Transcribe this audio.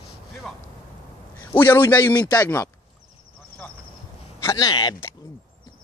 Mi van? Ugyanúgy megyünk, mint tegnap. Hát nem.